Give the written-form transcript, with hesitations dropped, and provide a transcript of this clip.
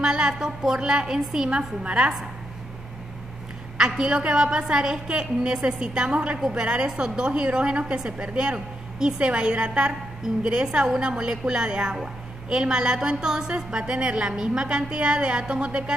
Malato por la enzima fumarasa. Aquí lo que va a pasar es que necesitamos recuperar esos dos hidrógenos que se perdieron y se va a hidratar, ingresa una molécula de agua. El malato entonces va a tener la misma cantidad de átomos de